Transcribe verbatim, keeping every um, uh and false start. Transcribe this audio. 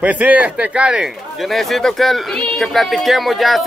Pues sí, este Karen, yo necesito que, que platiquemos ya.